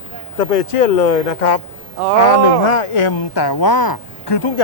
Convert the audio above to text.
Special เลยนะครับ อ๋อ R15M แต่ว่าคือทุก